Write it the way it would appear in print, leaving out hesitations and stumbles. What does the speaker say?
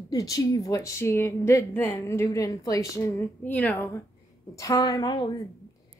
achieve what she did then due to inflation, you know, time, all the.